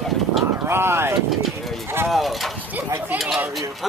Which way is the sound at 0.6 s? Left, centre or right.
Right.